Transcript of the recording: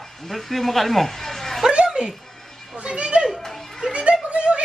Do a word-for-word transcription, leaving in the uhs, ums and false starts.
Birthday mo kali mo. Mariami. Si Diday. Si Diday pa kayo.